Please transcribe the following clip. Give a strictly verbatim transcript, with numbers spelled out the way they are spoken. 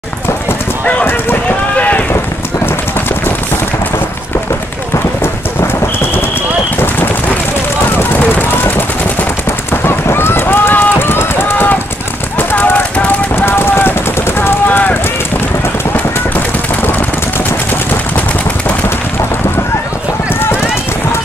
Kill him when you see!